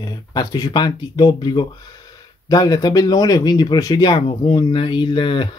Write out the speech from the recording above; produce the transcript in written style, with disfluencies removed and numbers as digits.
partecipanti d'obbligo dal tabellone. Quindi procediamo con il